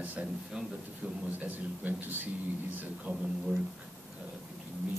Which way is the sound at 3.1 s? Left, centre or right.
Centre.